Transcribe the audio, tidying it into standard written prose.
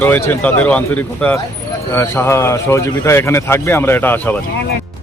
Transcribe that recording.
রয়েছেন তাদেরও আন্তরিকতা সহযোগিতা এখানে থাকবে, আমরা এটা আশাবাদী।